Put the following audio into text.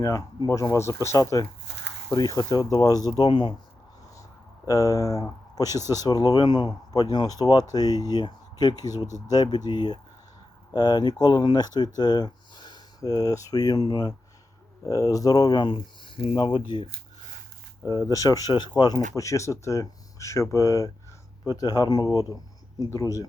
Можемо вас записати, приїхати до вас додому, почистити свердловину, подіагностувати її, кількість води, дебіт її. Ніколи не нехтуйте своїм здоров'ям на воді. Дешевше скважину почистити, щоб пити гарну воду, друзі.